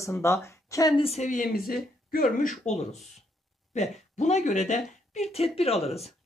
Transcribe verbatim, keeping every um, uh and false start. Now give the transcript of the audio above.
Kendi seviyemizi görmüş oluruz. Ve buna göre de bir tedbir alırız.